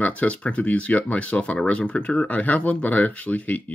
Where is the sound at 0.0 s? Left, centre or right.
Left.